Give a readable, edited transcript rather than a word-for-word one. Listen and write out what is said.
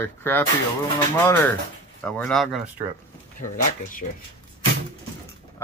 Crappy aluminum motor that we're not going to strip. We're not going to strip.